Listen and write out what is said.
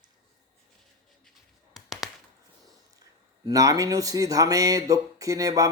নামিনু শ্রীধামে দক্ষিণে বামে।